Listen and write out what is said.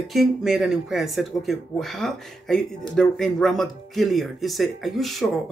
The king made an inquiry, said, okay, well, how are you in Ramoth Gilead? He said, are you sure?